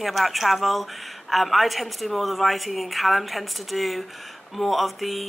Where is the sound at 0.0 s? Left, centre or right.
Centre.